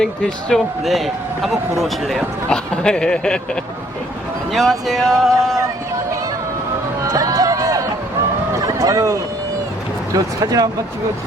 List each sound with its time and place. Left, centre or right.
0.0 s speech: centre
0.9 s speech: centre
7.0 s a sound: right
8.6 s speech: right